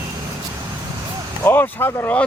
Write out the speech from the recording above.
অসাধারণ।